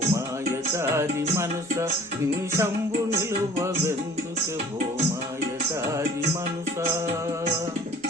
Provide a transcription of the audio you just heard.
మాయదారి మనస, నిమిషంబు నిలువవెందుకే ఓ మాయదారి మనసా.